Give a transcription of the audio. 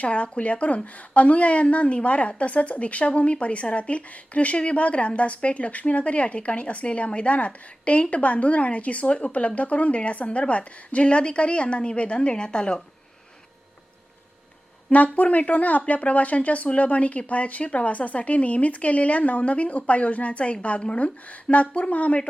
शाळा खुल्या करून अनुयायांना निवारा तसंच दीक्षाभूमी परिसरातील कृषी विभाग, रामदासपेठ, लक्ष्मीनगर या ठिकाणी असलेल्या मैदानात टेंट बांधून राहण्याची सोय उपलब्ध करून देण्यासंदर्भात जिल्हाधिकारी यांना निवेदन देण्यात आलं. नागपूर मेट्रोनं आपल्या प्रवाशांच्या सुलभ आणि किफायतशीर प्रवासासाठी नेहमीच केलेल्या नवनवीन उपाययोजनांचा एक भाग म्हणून नागपूर महामेट्रो.